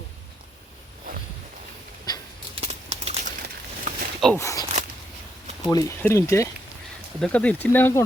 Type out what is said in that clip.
ഓ പൊളി. ഒരു മിനിറ്റ്, ഇതൊക്കെ തിരിച്ചില്ല.